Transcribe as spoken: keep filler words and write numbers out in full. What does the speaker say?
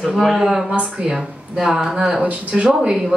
В Москве. Да, она очень тяжелая, и вот.